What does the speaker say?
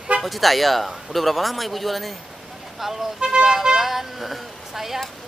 Oh, Citayam. Udah berapa lama Ibu jualan ini? Kalau jualan saya.